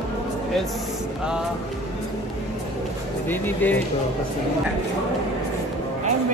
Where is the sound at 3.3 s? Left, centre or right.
Centre.